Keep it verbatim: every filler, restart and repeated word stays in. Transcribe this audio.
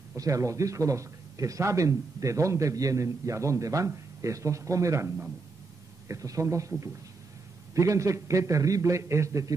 O sea, los díscolos que saben de dónde vienen y a dónde van, estos comerán mamut. Estos son los futuros. Fíjense qué terrible es decir.